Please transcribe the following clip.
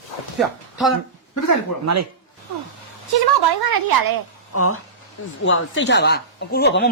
ဖေထားတယ်မပြဆိုင်လေခိုးတော့ မလေး ရှင်ကျမဘာလို့ခနဲ့ထိရလဲ အော်ဟိုစိတ်ချပါအကိုတို့ကဘာမှ။